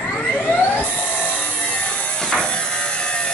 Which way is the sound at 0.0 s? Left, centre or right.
Left.